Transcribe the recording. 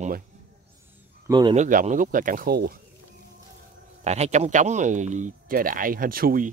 Rồi. Mương này nước rộng nó rút ra cạn khô. Tại thấy trống trống rồi chơi đại hên xui.